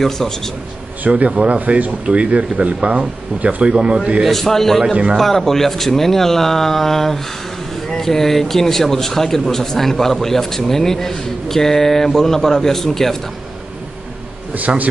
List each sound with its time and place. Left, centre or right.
1.1 s speech: right
4.2 s a man's voice: centre